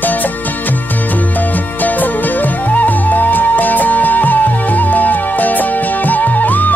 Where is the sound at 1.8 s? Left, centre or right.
Left.